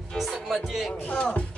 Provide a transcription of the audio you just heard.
Suck my dick.